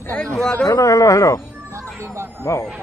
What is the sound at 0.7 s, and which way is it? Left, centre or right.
Speech, left.